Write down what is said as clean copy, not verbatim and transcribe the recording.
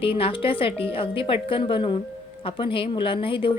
नाश्त्यासाठी अगदी पटकन बनवून आपण हे मुलांनाही देऊ.